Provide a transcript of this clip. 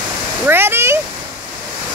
Ready?